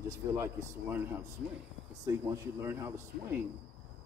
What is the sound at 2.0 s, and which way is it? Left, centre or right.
Speech, centre.